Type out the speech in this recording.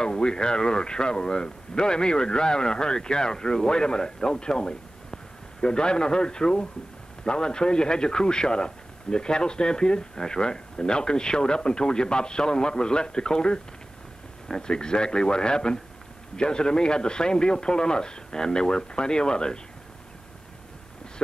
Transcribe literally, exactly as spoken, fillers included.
We had a little trouble. Uh, Billy and me were driving a herd of cattle through. Wait a minute. Don't tell me. You're driving a herd through? Not on the trail you had your crew shot up and your cattle stampeded? That's right. And Elkins showed up and told you about selling what was left to Colter? That's exactly what happened. Jensen and me had the same deal pulled on us, and there were plenty of others.